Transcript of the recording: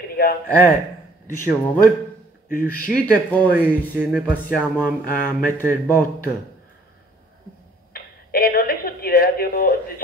Dica. Dicevo, ma voi riuscite poi se noi passiamo a mettere il bot? E non le so dire, la devo,